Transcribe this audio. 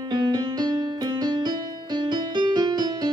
(no speech)